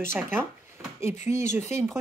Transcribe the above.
Chacun. Et puis je fais une première.